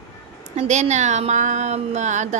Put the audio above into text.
দেন মা।